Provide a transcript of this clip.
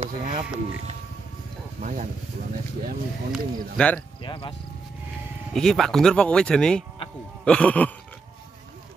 Sing apik iki. Lumayan, bulan SGM konting gitu. Dar, Ya, Mas. Iki Pak Guntur apa kowe jane? Aku.